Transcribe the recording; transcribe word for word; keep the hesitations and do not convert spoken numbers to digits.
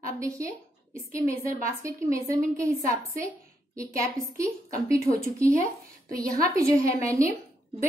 अब देखिए इसके मेजर बास्केट की मेजरमेंट के हिसाब से ये कैप इसकी कंप्लीट हो चुकी है। तो यहाँ पे जो है मैंने।